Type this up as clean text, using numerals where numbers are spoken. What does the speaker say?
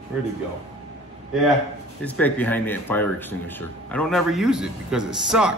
Where'd it go? Yeah, it's back behind that fire extinguisher. I don't ever use it because it sucks.